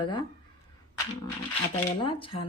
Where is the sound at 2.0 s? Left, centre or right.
Centre.